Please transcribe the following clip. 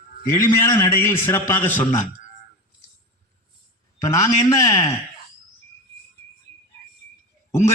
எளிமையான நடையில் சிறப்பாக சொன்னாங்க. இப்ப நாங்க என்ன உங்க